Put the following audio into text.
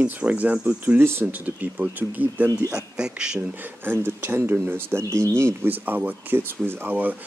For example, to listen to the people, to give them the affection and the tenderness that they need with our kids, with our